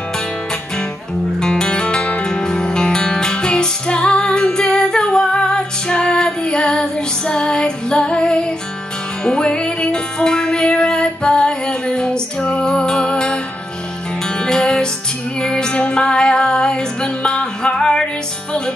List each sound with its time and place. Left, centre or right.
1.4 s music: centre